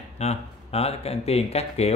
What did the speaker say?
Ha. Đó, tiền các kiểu.